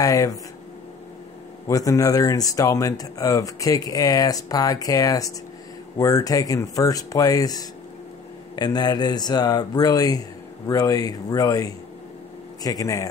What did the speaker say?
With another installment of Kick Ass Podcast. We're taking first place, and that is really, really, really kicking ass.